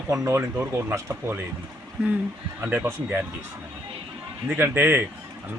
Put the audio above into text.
కొన్న వాళ్ళు ఇంతవరకు ఒకరు నష్టపోలేదు. 100% గ్యారంటీ ఇస్తున్నాను. ఎందుకంటే.